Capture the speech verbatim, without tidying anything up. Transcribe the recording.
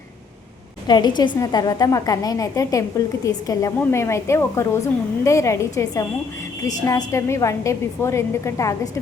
Ready చేసిన తర్వాత మా కన్నయ్యని అయితే టెంపుల్కి తీసుకెళ్ళాము. మేమైతే ఒక రోజు ముందే రెడీ చేసాము, కృష్ణాష్టమి one day before, ఎందుకంటే ఆగస్ట్.